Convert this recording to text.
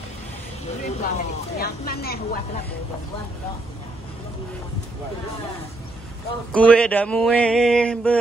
Kue dah mueh.